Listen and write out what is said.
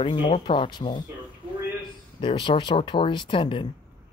More proximal. There's our sartorius tendon.